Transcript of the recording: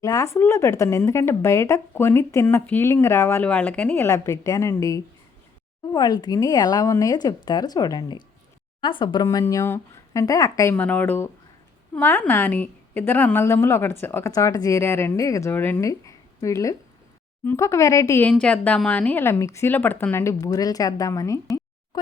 గ్లాసుల్లో పెడుతాను, ఎందుకంటే బయట కొని తిన్న ఫీలింగ్ రావాలి వాళ్ళకని ఇలా పెట్టానండి. వాళ్ళు తిని ఎలా ఉన్నాయో చెప్తారు చూడండి. మా సుబ్రహ్మణ్యం అంటే అక్కయ్య మనోడు, మా నాని ఇద్దరు అన్నదమ్ములు ఒక చోట చేరారండి. ఇక చూడండి వీళ్ళు. ఇంకొక వెరైటీ ఏం చేద్దామా అని ఇలా మిక్సీలో పడుతుందండి, బూరెలు చేద్దామని.